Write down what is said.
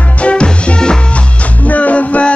Now the